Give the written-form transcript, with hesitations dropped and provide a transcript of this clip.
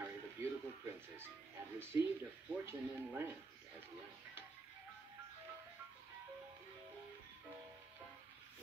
The beautiful princess and received a fortune in land as well.